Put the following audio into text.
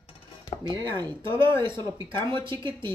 Miren ahí, todo eso lo picamos chiquitito.